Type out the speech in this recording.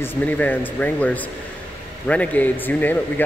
Minivans, Wranglers, Renegades, you name it, we got.